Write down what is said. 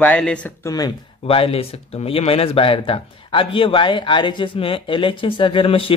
Y ले सकता हूँ मैं, y ले सकता हूँ मैं, ये माइनस बाहर था। अब ये y RHS में LHS अगर मैं शिफ्ट।